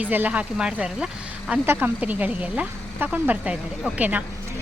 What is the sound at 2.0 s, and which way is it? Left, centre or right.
A woman's voice, right.